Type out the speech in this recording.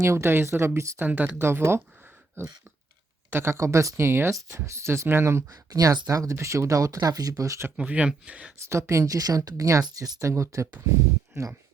Nie udaje zrobić standardowo, tak jak obecnie jest, ze zmianą gniazda, gdyby się udało trafić, bo jeszcze jak mówiłem, 150 gniazd jest tego typu. No.